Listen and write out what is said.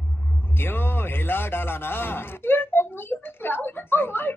क्यों हिला डाला ना? You're amazing. Oh my.